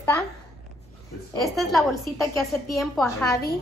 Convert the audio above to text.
Esta es la bolsita que hace tiempo a Hadi.